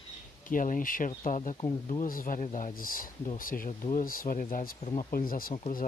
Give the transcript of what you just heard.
Que ela é enxertada com duas variedades, ou seja, duas variedades por uma polinização cruzada.